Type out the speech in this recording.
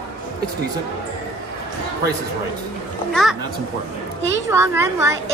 It's decent. Price is right. Not, and that's important. He's wrong, I'm right.